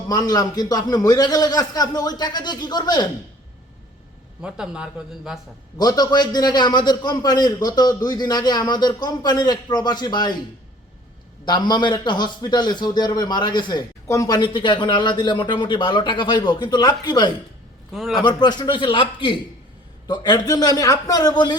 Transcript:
মানলাম, কিন্তু আপনি মইরা গেলে আজকে আপনি ওই টাকা দিয়ে কি করবেন? মরতাম না, আর কদিন বাঁচা। গত কয়েকদিন আগে আমাদের কোম্পানির, গত 2 দিন আগে আমাদের কোম্পানির এক প্রবাসী ভাই দাম্মামের একটা হসপিটালে সৌদি আরবে মারা গেছে। কোম্পানি থেকে এখন আল্লাহ দিলে মোটামুটি ভালো টাকা পাইবো, কিন্তু লাভ কি ভাই? আমার প্রশ্নটা হচ্ছে লাভ কি? তো এর জন্য আমি আপনারে বলি।